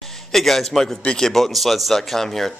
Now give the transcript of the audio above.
Hey guys, Mike with bkboatandsleds.com here.